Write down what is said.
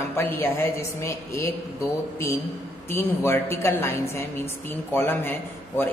Example लिया है जिसमें 1 2 3 3 वर्टिकल लाइंस हैं, मींस 3 कॉलम हैं और।